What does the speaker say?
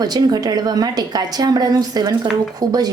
વજન ઘટાડવા માટે કાચા આમળાનું સેવન કરવું ખૂબ જ